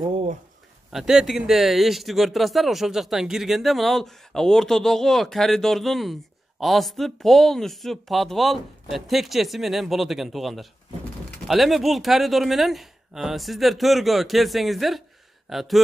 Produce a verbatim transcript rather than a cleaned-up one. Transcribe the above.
Ооба. Тетигинде эшикти көрүп турасыздар, ошол жактан киргенде мына бул ортодогу коридордун асты полностью подвал текчеси менен болот экен, туугандар. Ал эми бул коридор менен сиздер төргө келсеңиздер.